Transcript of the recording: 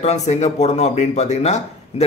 electrons எங்க போடணும் அப்படின்னு பார்த்தீங்கன்னா இந்த